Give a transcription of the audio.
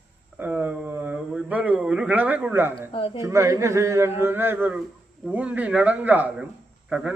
இப்போ ஒரு கிழமைக்குள்ளான சும்மா என்ன செய்யுதுன்னு சொன்னால், இப்போ ஒரு ஊண்டி நடந்தாலும் டக்குன்னு.